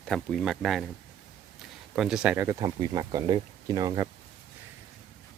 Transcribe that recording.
ทำปุ๋ยหมักได้นะครับ ก่อนจะใส่เราก็ทำปุ๋ยหมักก่อนด้วยพี่น้องครับ